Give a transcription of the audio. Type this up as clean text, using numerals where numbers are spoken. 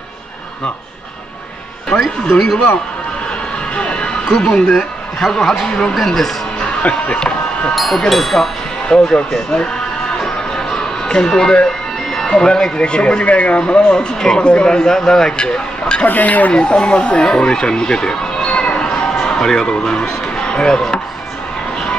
な。はい、ドリンクバークーポンで186円です。OK ですか？ OK OK。はい。健康で長生きできる。食事会がまだまだ続きますように。長生きで。かけんように頼ますね。高齢者に向けてありがとうございます。ありがとうございます。